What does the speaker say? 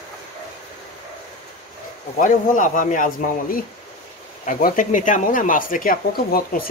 Agora eu vou lavar minhas mãos ali. Agora tem que meter a mão na massa. Daqui a pouco eu volto com vocês.